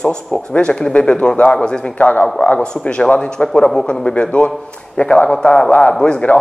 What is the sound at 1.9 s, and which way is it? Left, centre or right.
Speech, left.